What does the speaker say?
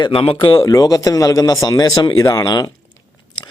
നമുക്ക് ലോകത്തിന് നൽകുന്ന സന്ദേശം ഇതാണ്.